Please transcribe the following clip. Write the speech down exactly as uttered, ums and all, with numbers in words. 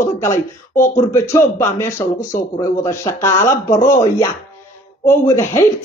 Wada galay oo qurba joog baa meesha lagu soo guray, wada shaqaalo barooya oo wada hayb.